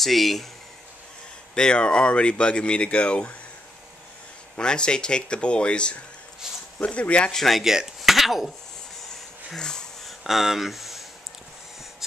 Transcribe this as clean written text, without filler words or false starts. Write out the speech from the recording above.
See, they are already bugging me to go. When I say take the boys, look at the reaction I get. Ow!